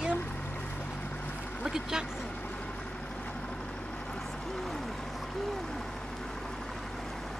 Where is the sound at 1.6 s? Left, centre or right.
Centre.